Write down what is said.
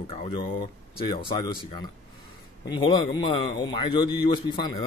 搞咗，即係又嘥咗時間啦。咁好啦，咁啊，我買咗啲 USB 翻嚟啦。